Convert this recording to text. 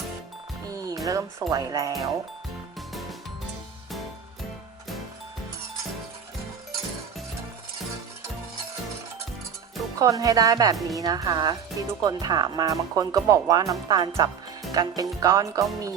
นี่เริ่มสวยแล้ว ทุกคนให้ได้แบบนี้นะคะ ที่ทุกคนถามมาบางคนก็บอกว่าน้ำตาลจับกันเป็นก้อนก็มี